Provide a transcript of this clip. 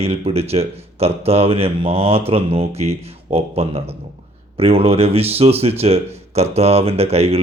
പിടിച്ച് കർത്താവിനെ മാത്രം നോക്കി ഒപ്പം നടന്നു. പ്രിയമുള്ളവരെ, വിശ്വസിച്ച് കർത്താവിന്റെ കൈകളിൽ.